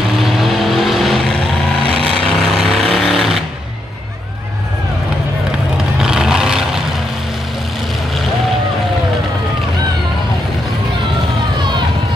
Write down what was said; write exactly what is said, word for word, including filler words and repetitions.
(no speech)